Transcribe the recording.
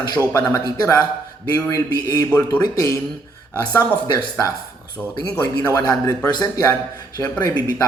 Show pa na matitira, they will be able to retain some of their staff. So tingin ko hindi na 100% yan. Siyempre, bibita.